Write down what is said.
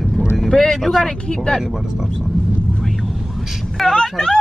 Babe, you got to keep that. About the stop sign. Oh, no!